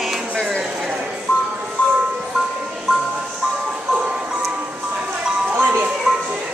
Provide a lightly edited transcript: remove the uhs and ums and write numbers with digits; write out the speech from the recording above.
Hamburger. Olivia.